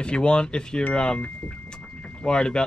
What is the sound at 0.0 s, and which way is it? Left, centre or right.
Speech, left.